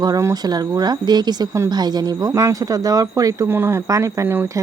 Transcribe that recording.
গরম মশলার গুঁড়া দিয়ে কিছুক্ষণ ভাইজা নিব। মাংসটা দেওয়ার পর একটু মনে হয় পানি পানি উঠে।